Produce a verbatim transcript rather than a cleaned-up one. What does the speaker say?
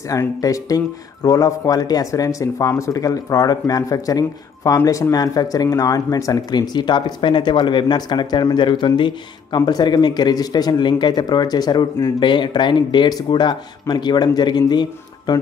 And testing, role of quality assurance in pharmaceutical product manufacturing, formulation manufacturing in ointments and creams. ఈ topics పైన అయితే వాళ్ళు webinars conduct చేయడం జరుగుతుంది. కంపల్సరీగా మీకు రిజిస్ట్రేషన్ లింక్ అయితే ప్రొవైడ్ చేశారు. Day training dates కూడా మనకి ఇవ్వడం జరిగింది.